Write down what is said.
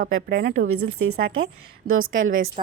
ఎప్పుడైనా 2 విజిల్స్ తీసాకే దోసకాయలు వేస్తాను.